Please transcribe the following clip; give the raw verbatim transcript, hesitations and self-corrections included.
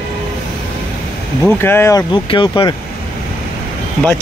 Book है और book के ऊपर।